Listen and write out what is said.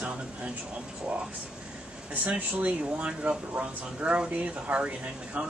Sound and pendulum clocks. Essentially, you wind it up, it runs on gravity. The higher you hang the counter